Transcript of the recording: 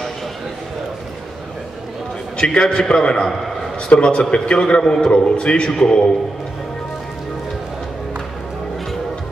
Činka je připravená. 125 kg pro Lucii Šukovou.